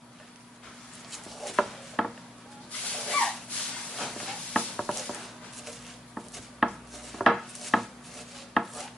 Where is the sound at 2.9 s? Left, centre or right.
Centre.